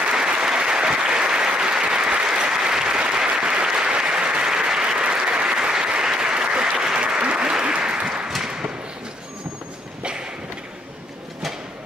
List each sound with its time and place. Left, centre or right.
0.0 s applause: centre
8.4 s thump: centre